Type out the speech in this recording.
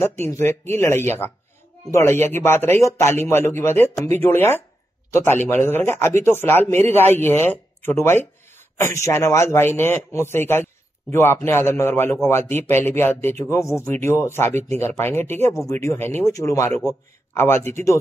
301 की लड़ैया का, लड़ैया की बात रही और तालीम वालों की बात है, हम भी जुड़ जाए तो तालीम वालों से करेंगे। अभी तो फिलहाल मेरी राय ये है छोटू भाई, शाहनवाज भाई ने मुझसे कहा जो आपने आजमनगर वालों को आवाज दी, पहले भी आवाज दे चुके हो, वो वीडियो साबित नहीं कर पाएंगे, ठीक है, वो वीडियो है नहीं, वो चूड़ू मारो को आवाज दी थी।